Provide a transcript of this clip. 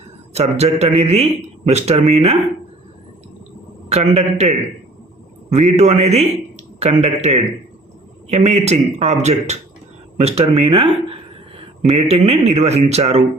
Subject అనేది mister Meena, conducted V2 అనేది conducted. A meeting object, Mister Meena మీటింగ్ని నిర్వహించారు.